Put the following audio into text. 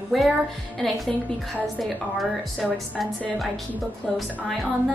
Wear, and I think because they are so expensive, I keep a close eye on them.